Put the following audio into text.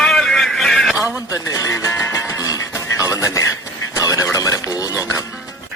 അവൻ തന്നെയല്ലേ? അവൻ തന്നെയാ. അവൻ എവിടം വരെ പോകും നോക്കാം.